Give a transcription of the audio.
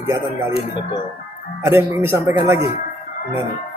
Kegiatan kali ini. Betul. Ada yang ingin disampaikan lagi? Nani?